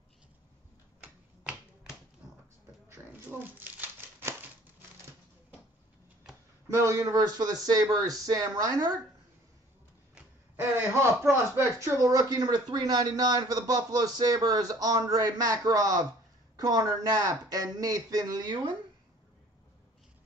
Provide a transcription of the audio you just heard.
Alex Pietrangelo. Metal Universe for the Sabres, Sam Reinhart. And a Hot Prospects triple rookie number 399 for the Buffalo Sabres, Andrei Makarov, Connor Knapp, and Nathan Lieuwen.